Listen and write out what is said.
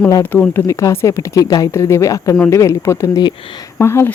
ఉంటుంది. కాసేపటికి గాయత్రీదేవి అక్కడి నుండి వెళ్ళిపోతుంది. మహాలక్ష్మి.